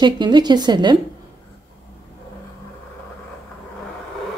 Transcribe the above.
Şeklinde keselim.